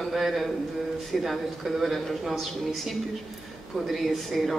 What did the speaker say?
Bandeira de cidade educadora nos nossos municípios, poderia ser.